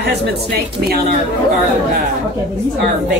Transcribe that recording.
Husband snaked me on our.